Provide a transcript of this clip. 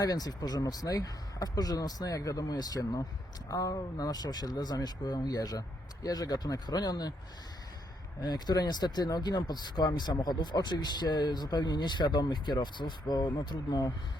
Najwięcej w porze nocnej, a w porze nocnej, jak wiadomo, jest ciemno, a na nasze osiedle zamieszkują jeże. Jeże, gatunek chroniony, które niestety no, giną pod kołami samochodów. Oczywiście zupełnie nieświadomych kierowców, bo no, trudno.